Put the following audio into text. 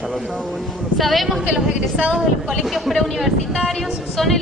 Sabemos que los egresados de los colegios preuniversitarios son el